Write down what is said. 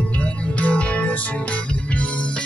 When you hear the music.